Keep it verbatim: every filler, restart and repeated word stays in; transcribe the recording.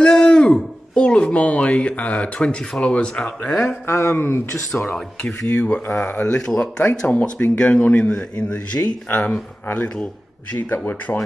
Hello, all of my uh, twenty followers out there. Um, just thought I'd give you uh, a little update on what's been going on in the in the gîte, um, our little gîte that we're trying.